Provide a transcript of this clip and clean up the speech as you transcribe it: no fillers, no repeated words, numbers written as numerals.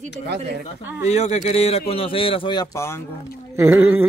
Y yo que quería ir a conocer a Soyapango.